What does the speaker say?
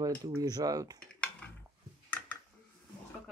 Уезжают.